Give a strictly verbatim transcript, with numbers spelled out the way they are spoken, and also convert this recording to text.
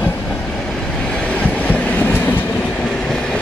(no speech)